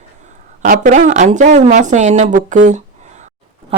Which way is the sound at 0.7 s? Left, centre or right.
Right.